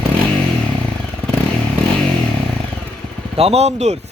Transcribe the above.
Tamamdır.